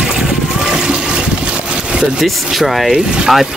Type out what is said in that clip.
So this tray I